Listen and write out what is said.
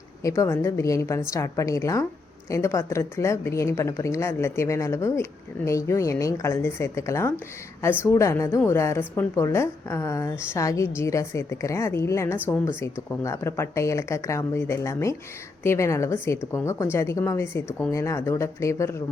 இப்போ வந்து பிரியாணி பண்ண ஸ்டார்ட் பண்ணிடலாம். எந்த பாத்திரத்தில் பிரியாணி பண்ண போகிறீங்களோ அதில் தேவையான அளவு நெய்யும் எண்ணெயும் கலந்து சேர்த்துக்கலாம். அது சூடானதும் ஒரு அரை ஸ்பூன் போல் சாகி ஜீரா சேர்த்துக்கிறேன். அது இல்லைன்னா சோம்பு சேர்த்துக்கோங்க. அப்புறம் பட்டை, ஏலக்காய், கிராம்பு இது எல்லாமே தேவையான அளவு சேர்த்துக்கோங்க. கொஞ்சம் அதிகமாகவே சேர்த்துக்கோங்க, ஏன்னா அதோட ஃப்ளேவர்.